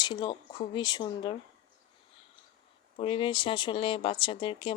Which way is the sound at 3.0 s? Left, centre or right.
Left.